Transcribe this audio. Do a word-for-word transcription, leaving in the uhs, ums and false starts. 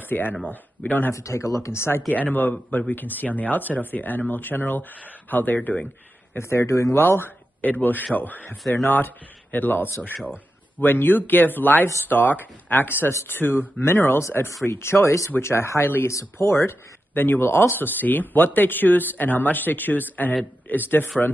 The animal. We don't have to take a look inside the animal, but we can see on the outside of the animal general how they're doing. If they're doing well, it will show. If they're not, it'll also show. When you give livestock access to minerals at free choice, which I highly support, then you will also see what they choose and how much they choose, and it is different.